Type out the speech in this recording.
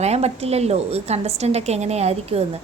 പറയാൻ പറ്റില്ലല്ലോ കണ്ടസ്റ്റന്റൊക്കെ എങ്ങനെയായിരിക്കുമെന്ന്.